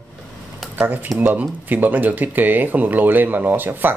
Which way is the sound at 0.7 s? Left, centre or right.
Right.